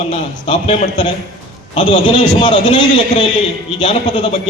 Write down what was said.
ಸ್ಥಾಪನೆ ಮಾಡ್ತಾರೆ. ಅದು ಸುಮಾರು 15 ಎಕರೆಯಲ್ಲಿ ಈ ಜಾನಪದದ ಬಗ್ಗೆ.